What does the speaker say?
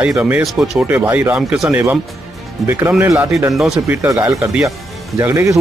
रमेश को छोटे भाई रामकिशन एवं विक्रम ने लाठी डंडों से पीटकर घायल कर दिया। झगड़े की।